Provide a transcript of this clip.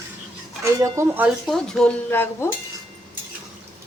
এইরকম অল্প ঝোল রাখবো।